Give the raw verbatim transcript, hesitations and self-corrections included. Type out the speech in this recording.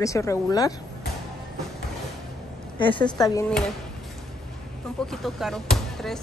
Precio regular. Ese está bien, miren. Un poquito caro. tres.